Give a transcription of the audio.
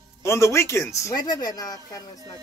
On the weekends. Wait, wait, wait. Now camera's not.